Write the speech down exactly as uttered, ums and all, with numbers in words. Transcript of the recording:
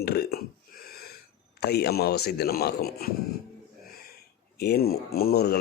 இன்று தை அமாவாசை தினமாகும். ஏன் முன்னோர்கள்?